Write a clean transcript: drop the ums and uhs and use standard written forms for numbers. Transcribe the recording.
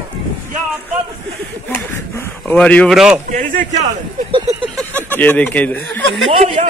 Ya aptal. How are you, bro? Gerizekalı. ये देखें इधर। Mal ya.